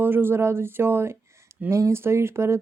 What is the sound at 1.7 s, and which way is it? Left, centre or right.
Speech, right.